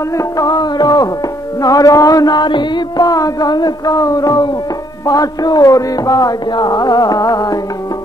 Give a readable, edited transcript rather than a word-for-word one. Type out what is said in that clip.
করো, নর নারী পাগল করো, বাঁশুরি বাজায়।